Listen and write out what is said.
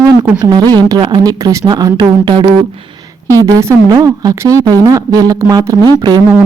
అనుకుంటున్నారా ఏంట్రా అని కృష్ణ అంటూ ఉంటాడు. ఈ దేశంలో అక్షయ్ పైన వీళ్ళకు మాత్రమే ప్రేమ.